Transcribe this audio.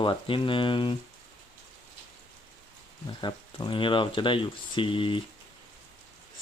วัดนิดนึง นะครับ ตรงนี้เราจะได้อยู่ 4